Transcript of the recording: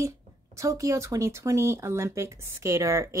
Tokyo 2020 Olympic skater.